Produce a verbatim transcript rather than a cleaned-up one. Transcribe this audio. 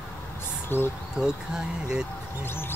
そっと帰って。